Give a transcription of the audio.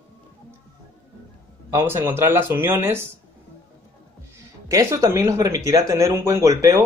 Vamos a encontrar las uniones, que esto también nos permitirá tener un buen golpeo.